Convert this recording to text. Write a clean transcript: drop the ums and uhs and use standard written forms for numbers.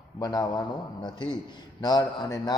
બનાવવાનો નથી. નર અને નાર.